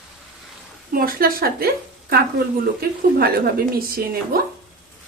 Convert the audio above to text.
মশলার সাথে কাঁকরোলগুলোকে খুব ভালোভাবে মিশিয়ে নেব।